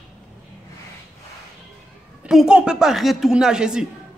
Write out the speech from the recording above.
Pourquoi on ne peut pas retourner à Jésus?